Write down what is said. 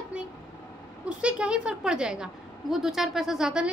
नहीं, उससे क्या ही फ़र्क पड़ जाएगा। वो दो चार पैसा ज़्यादा ले।